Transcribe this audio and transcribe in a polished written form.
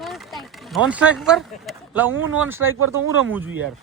Non strike પર? એટલે હું નોન સ્ટ્રાઇક પર તો હું રમું છું યાર.